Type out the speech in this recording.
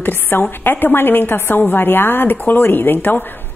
Nutrição é ter uma alimentação variada e colorida. Então,